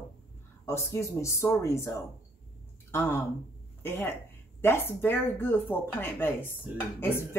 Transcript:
Oh, excuse me, Soyrizo. That's very good for plant-based. It's